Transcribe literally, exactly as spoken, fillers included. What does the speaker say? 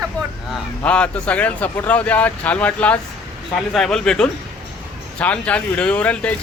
हा, तर सगळ्यांना सपोर्ट राहू द्या. छान वाटलं आज साले साहेबाला भेटून. छान छान व्हिडिओ येऊ राहिले त्याचे.